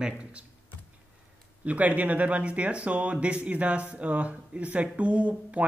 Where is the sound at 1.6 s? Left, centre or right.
Right.